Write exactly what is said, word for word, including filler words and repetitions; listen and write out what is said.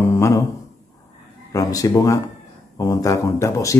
Ano, from Cebu nga, pumunta akong Davao City.